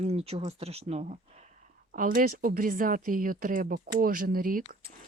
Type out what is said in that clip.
Нічого страшного. Але ж обрізати її треба кожен рік.